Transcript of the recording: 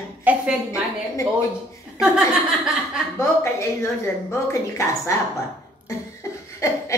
É feio demais, né? Podre. Boca, eles hoje é boca de caçapa.